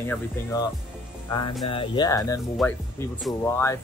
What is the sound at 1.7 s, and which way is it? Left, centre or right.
Speech, centre.